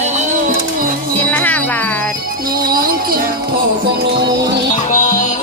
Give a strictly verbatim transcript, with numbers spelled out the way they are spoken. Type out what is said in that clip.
ชิ้นละห้าบาท น้องแก้วคงลงไป